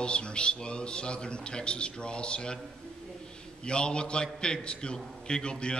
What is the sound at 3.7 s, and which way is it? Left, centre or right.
A man's voice, centre.